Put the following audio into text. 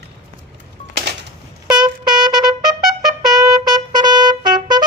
(no speech)